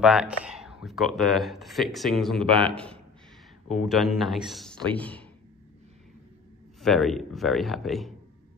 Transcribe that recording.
Back, we've got the fixings on the back, all done nicely. Very, very happy.